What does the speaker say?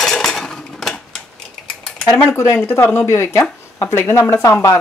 അരമണിക്കൂർ കഴിഞ്ഞിട്ട് തുറന്ന് ഉപയോഗിക്കാം. അപ്പോഴേക്കും നമ്മുടെ സാമ്പാർ.